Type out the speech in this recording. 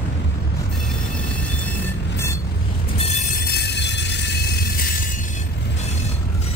(no speech)